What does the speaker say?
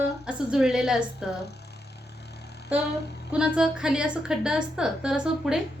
असं जुळलेलं असतं, तर कुणाचं खाली असं खड्डं असतं तर असं पुढे.